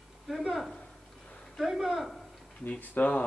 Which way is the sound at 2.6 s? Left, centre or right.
Left.